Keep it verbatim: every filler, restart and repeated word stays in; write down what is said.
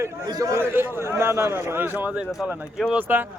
না না না না, এই সমাজে এটা চলে না। কি অবস্থা?